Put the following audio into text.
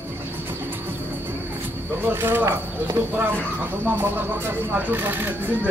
Жолдош төрага, өздүк курам Акылман балдар бакчасынын ачуу расмий түзүлдү.